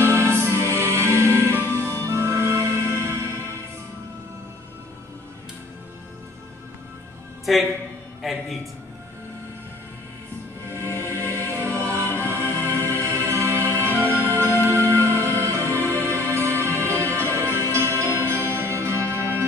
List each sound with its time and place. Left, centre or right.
0.0 s music: right
7.5 s a man's voice: centre
10.7 s music: right